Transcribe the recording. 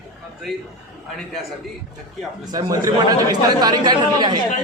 कोकणात जाईल आणि त्यासाठी नक्की आपल्या साहेब, मंत्रिमंडळाची विस्तारित तारीख काय ठरलेली आहे?